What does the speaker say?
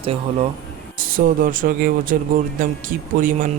হলো। সো দর্শক, এবছর গরুর দাম কি পরিমাণ।